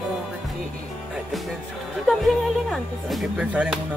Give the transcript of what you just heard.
Y hay que pensar. Y también elegante. Hay que pensar en una.